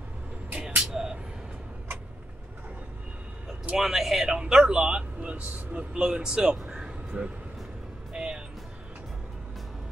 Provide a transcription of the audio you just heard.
And but the one they had on their lot was blue and silver. Okay. And